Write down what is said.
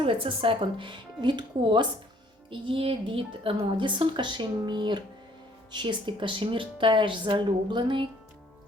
Це секонд від COS, є від Modison кашемір. Чистий кашемір теж залюблений.